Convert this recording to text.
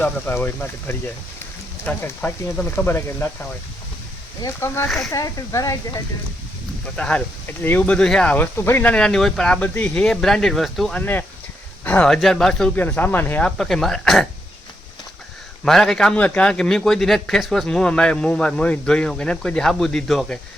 આપણે પાસે હોય માટે ભરી જાય, કારણ કે ફાકીને તમને ખબર હે કે લાઠા હોય. એક કમાતો થાય તો ભરાઈ જાય. તો સારું. એટલે એવું બધું છે. આ વસ્તુ ભરી નાની નાની હોય, પણ આ બધી હે બ્રાન્ડેડ વસ્તુ અને 1000-1200 રૂપિયાનો સામાન છે. આ પર કંઈ મારા કંઈ કામ નથી, કારણ કે મેં કોઈ દી નથી ફેસ વોશ મોંમાં ધોયું કે નથી કોઈ દી સાબુ દીધો કે.